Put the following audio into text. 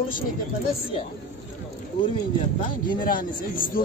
Bo'lishini aytyapman-da sizga. 4000 deyapman, generalnisi 100.